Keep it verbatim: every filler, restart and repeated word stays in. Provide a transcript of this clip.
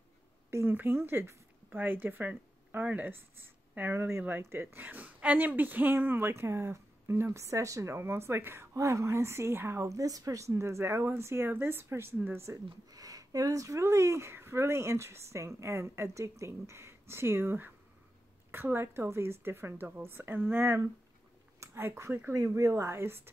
being painted by different artists. I really liked it. And it became like a, an obsession almost, like, oh, I wanna see how this person does it. I wanna see how this person does it. It was really, really interesting and addicting to collect all these different dolls. And then I quickly realized